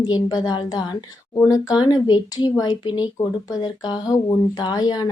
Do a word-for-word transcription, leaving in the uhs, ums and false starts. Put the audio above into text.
என்பதால்தான் உனக்கான வெற்றி வாய்ப்பினை கொடுப்பதற்காக உன் தாயான.